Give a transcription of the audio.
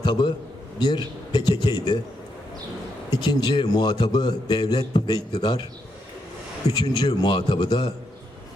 Muhatabı bir PKK'ydi. İkinci muhatabı devlet ve iktidar. Üçüncü muhatabı da